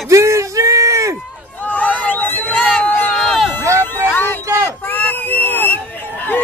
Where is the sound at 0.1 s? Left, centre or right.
Right.